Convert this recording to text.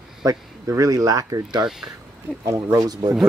Like the really lacquered dark, almost rosewood.